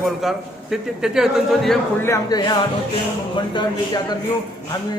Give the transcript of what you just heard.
बोलकार तेच्या हितून हे फुडले आमचे हें आहा न्हू, ते म्हणटा ते आतां न्यू आमी.